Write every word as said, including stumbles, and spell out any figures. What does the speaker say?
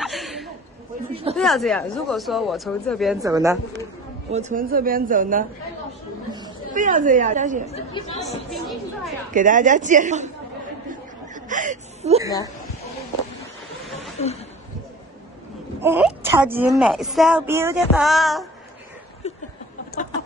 不要这样。如果说我从这边走呢，我从这边走呢，不要这样，相信。给大家介绍。嗯，超级美，so beautiful。